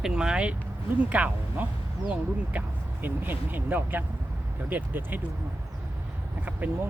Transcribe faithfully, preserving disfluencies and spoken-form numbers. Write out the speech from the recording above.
เป็นไม้รุ่นเก่าเนาะม่วงรุ่นเก่า เห็นเห็นเห็นดอกยังเดี๋ยวเด็ดเด็ดให้ดูหน่อย นะครับ เป็นม่วง